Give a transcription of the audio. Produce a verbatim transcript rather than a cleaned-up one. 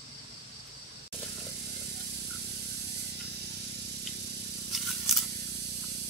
(no speech)